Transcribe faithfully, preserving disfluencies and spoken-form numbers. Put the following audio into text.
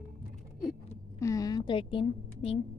Mm, thirteen. Ning.